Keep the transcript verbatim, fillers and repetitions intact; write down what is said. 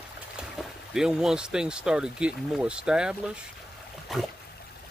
Then once things started getting more established,